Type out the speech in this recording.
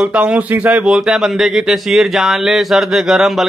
बोलता हूँ, सिंह साहब बोलते हैं बंदे की तसीर जान ले, सर्द गर्म।